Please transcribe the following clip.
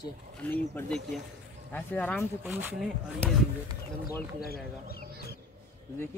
नहीं ऊपर देखिए ऐसे आराम से, कोई मुश्किल नहीं। और ये देखिए एकदम बॉल सीधा जाएगा। तो देखिए।